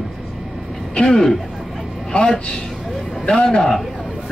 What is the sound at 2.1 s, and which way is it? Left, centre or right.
A man's voice, left.